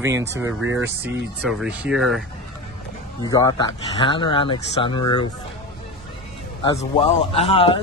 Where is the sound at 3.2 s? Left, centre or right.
Centre.